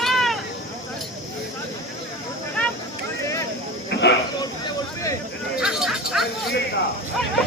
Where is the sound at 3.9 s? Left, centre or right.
Left.